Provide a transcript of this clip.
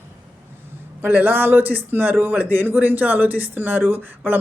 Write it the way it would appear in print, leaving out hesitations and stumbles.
వాళ్ళు ఎలా ఆలోచిస్తున్నారు, వాళ్ళు దేని గురించి ఆలోచిస్తున్నారు, వాళ్ళ.